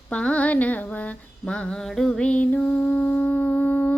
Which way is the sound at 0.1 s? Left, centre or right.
Left.